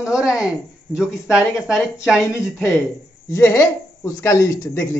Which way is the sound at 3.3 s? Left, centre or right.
Left.